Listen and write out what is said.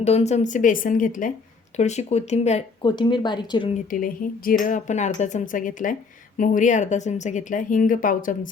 2 चमचे बेसन घेतलं आहे, थोडीशी कोथिंबीर बारीक चिरून घेतलेली आहे. जिरं आपण अर्धा चमचा घेतला आहे, मोहरी अर्धा चमचा घेतला आहे, हिंग पाव चमचा.